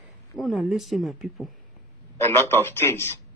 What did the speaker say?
Una listen, my people. A lot of things.